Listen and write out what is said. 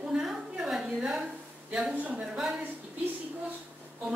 Una amplia variedad de abusos verbales y físicos, como